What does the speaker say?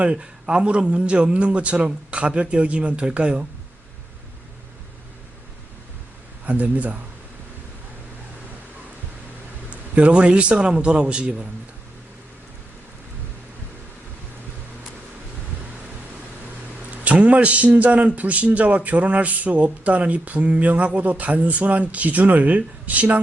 아무런 문제 없는 것처럼 가볍게 여기면 될까요? 안 됩니다. 여러분의 일상을 한번 돌아보시기 바랍니다. 정말 신자는 불신자와 결혼할 수 없다는 이 분명하고도 단순한 기준을 신앙